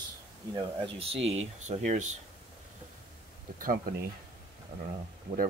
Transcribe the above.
You know, as you see, so here's the company, I don't know, whatever.